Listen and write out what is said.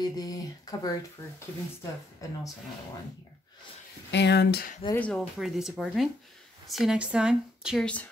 The cupboard for keeping stuff, and also another one here. And that is all for this apartment. See you next time. Cheers.